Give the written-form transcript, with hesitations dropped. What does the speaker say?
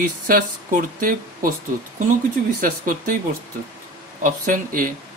বিশ্বাস করতে প্রস্তুত, কোনো কিছু বিশ্বাস করতেই প্রস্তুত। Option A.